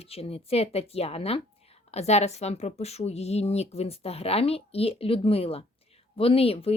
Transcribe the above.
Це Тетяна. А зараз вам пропишу її нік в інстаграмі, і Людмила. Вони